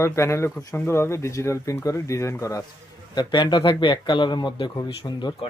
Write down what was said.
প্যানেলে খুব সুন্দরভাবে ডিজিটাল প্রিন্ট করে ডিজাইন করা আছে। তার প্যান্টটা থাকবে এক কালারের মধ্যে, খুবই সুন্দর।